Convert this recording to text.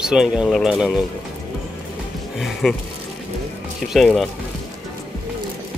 Chips വാങ്ങിക്കാനുള്ള പ്ലാനാന്ന് തോന്നുന്നു. Chips വാങ്ങുന്ന.